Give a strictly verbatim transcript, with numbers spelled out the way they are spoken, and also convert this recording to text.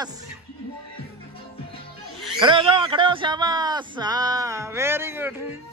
खड़े हो जाओ, खड़े हो, शाबाश। हाँ, वेरी गुड।